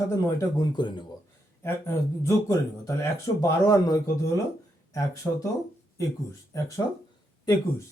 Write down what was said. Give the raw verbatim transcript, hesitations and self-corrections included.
সাথে নয়টা গুণ করে নেব, এক যোগ করে নেব। তাহলে একশো বারো আর নয় কত হলো? একশত একুশ, একশো একুশ।